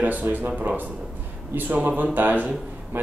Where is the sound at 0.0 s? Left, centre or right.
Right.